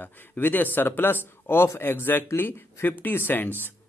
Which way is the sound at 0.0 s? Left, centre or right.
Left.